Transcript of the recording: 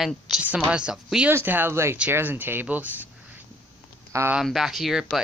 just some other stuff. We used to have like chairs and tables back here, but